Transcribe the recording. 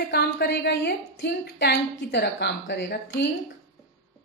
काम करेगा ये? थिंक टैंक की तरह काम करेगा, थिंक।